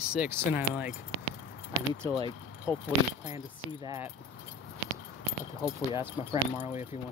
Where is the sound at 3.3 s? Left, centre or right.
Centre.